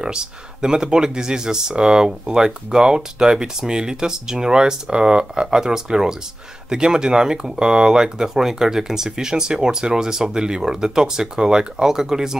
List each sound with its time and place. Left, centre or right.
0.0 s speech: centre